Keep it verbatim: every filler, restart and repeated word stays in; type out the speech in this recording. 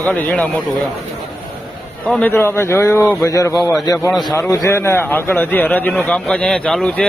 ખાલી ઝીણા મોટું એમ. તો મિત્રો, આપણે જોયું બજાર ભાવ આજે પણ સારું છે ને આગળ હજી હરાજીનું કામકાજ અહીંયા ચાલુ છે.